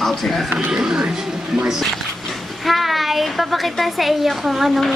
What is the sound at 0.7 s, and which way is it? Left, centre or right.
Speech, centre.